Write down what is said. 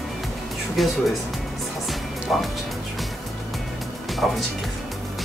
휴게소에서 샀어요. 15,000원 주고 아버지께서.